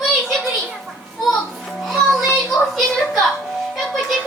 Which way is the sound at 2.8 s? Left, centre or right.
Centre.